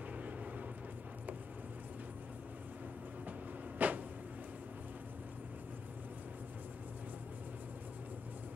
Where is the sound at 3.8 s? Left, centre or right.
Right.